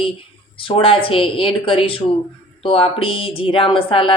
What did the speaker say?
Soda છે add કરીશું. તો આપણી જીરા મસાલા.